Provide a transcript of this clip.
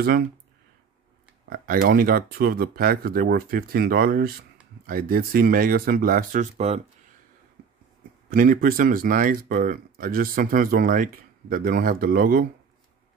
I only got two of the packs because they were $15. I did see Megas and Blasters, but Panini Prizm is nice, but I just sometimes don't like that they don't have the logo.